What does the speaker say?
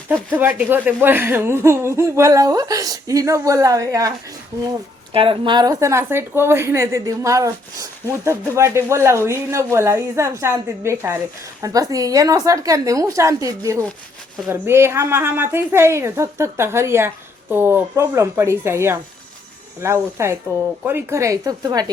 ધબધબાટી હોતે બોલે, હું બોલાવું, એ ન બોલાવે. આ હું કારણ મારો છે ને આ સટકો હોય ને તેથી મારો હું ધબધબાટી બોલાવું, એ ન બોલાવે. એ સામ શાંતિ જ બેઠા રે. અને પછી એનો સટકે ને હું શાંતિ જ બેહું. અગર બે હામા હામા થઈ જાય ને ધક ધકતા હરિયા તો પ્રોબ્લેમ પડી જાય એમ. એટલે આવું થાય તો કોરી ખરે ધબધબાટી.